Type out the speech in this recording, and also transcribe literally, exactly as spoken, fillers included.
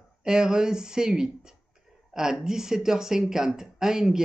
R un C huit. À dix-sept heures cinquante, à Enghien.